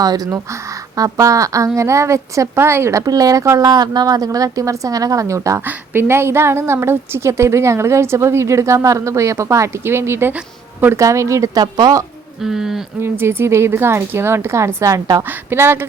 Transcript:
ആയിരുന്നു. അപ്പം അങ്ങനെ വെച്ചപ്പോൾ ഇവിടെ പിള്ളേരൊക്കെ ഉള്ള കാരണം അതുങ്ങൾ തട്ടിമറിച്ച് അങ്ങനെ കളഞ്ഞു കേട്ടോ. പിന്നെ ഇതാണ് നമ്മുടെ ഉച്ചയ്ക്കത്തെ ഇത്. ഞങ്ങൾ കഴിച്ചപ്പോൾ വീഡിയോ എടുക്കാൻ മറന്നു പോയി. അപ്പോൾ പാട്ടിക്ക് വേണ്ടിയിട്ട് കൊടുക്കാൻ വേണ്ടി എടുത്തപ്പോൾ ചേച്ചി ഇതേ ഇത് കാണിക്കുമെന്ന് പറഞ്ഞിട്ട് കാണിച്ചതാണ് കേട്ടോ. പിന്നെ അതൊക്കെ.